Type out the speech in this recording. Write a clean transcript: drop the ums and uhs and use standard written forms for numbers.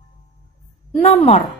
Nomor.